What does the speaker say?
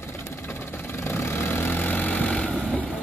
(no speech)